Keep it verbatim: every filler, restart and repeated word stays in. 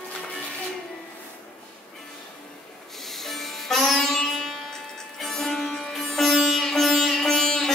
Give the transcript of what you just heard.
(no speech)